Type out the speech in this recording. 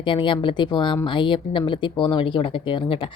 ആണെങ്കിൽ അമ്പലത്തിൽ പോകാം, അയ്യപ്പന്റെ അമ്പലത്തിൽ പോകുന്ന വഴിക്ക് ഇവിടെയൊക്കെ കയറും കേട്ടോ.